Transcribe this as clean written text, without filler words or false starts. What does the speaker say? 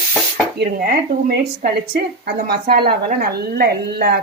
இருங்க, 2 மினிட்ஸ் கழித்து அந்த மசாலாவெல்லாம் நல்லா எல்லா